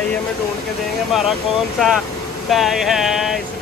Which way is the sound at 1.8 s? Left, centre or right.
Centre.